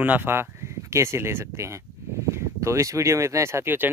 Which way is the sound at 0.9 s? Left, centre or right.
Right.